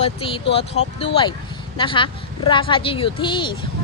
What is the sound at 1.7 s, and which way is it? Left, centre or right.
Speech, centre.